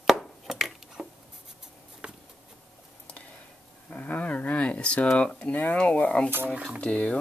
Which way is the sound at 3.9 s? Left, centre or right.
Left.